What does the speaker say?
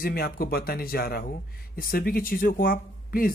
मैं आपको बताने जा रहा हूँ, इस सभी की चीजों को आप प्लीज।